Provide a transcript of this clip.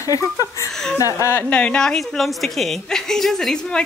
No, now he belongs to Key. He doesn't. He's my